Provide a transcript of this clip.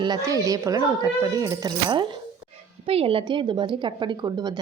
எல்லாத்தையும் இதே போல் நம்ம கட் பண்ணி எடுத்துடலாம். இப்போ எல்லாத்தையும் இந்த மாதிரி கட் பண்ணி கொண்டு வந்து.